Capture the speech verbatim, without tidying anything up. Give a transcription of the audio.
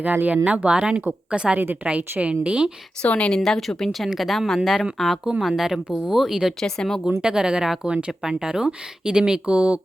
అన్న వారానికి ఒక్కసారి ఇది ట్రై చేయండి. సో నేను ఇందాక చూపించాను కదా మందారం ఆకు, మందారం పువ్వు, ఇది వచ్చేసేమో గుంట గరగరాకు అని చెప్పి అంటారు. ఇది మీకు.